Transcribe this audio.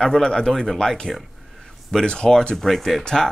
I realize I don't even like him, but it's hard to break that tie.